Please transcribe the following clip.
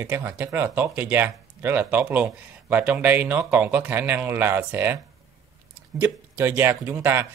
Các hoạt chất rất là tốt cho da, rất là tốt luôn. Và trong đây nó còn có khả năng là sẽ giúp cho da của chúng ta.